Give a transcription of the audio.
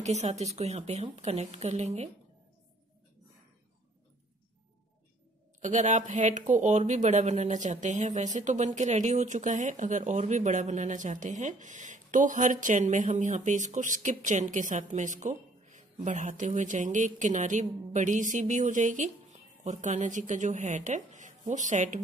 के साथ इसको यहाँ पे हम कनेक्ट कर लेंगे। अगर आप हैट को और भी बड़ा बनाना चाहते हैं, वैसे तो बन के रेडी हो चुका है, अगर और भी बड़ा बनाना चाहते हैं तो हर चैन में हम यहाँ पे इसको स्किप चैन के साथ में इसको बढ़ाते हुए जाएंगे। एक किनारी बड़ी सी भी हो जाएगी और कान्हा जी का जो हैट है वो सेट।